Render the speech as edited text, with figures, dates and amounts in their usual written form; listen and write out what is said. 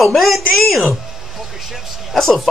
Man, damn. That's a